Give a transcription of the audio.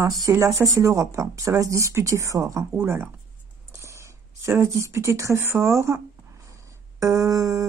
C'est là, ça c'est l'Europe. Hein. Ça va se disputer fort. Hein. Oh là là. Ça va se disputer très fort.